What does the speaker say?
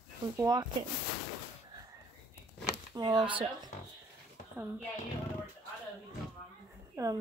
We walk in. I'm a little sick.